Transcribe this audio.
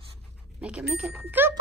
Make it, make it. Good.